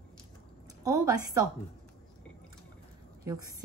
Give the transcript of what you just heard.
맛있어. 역시.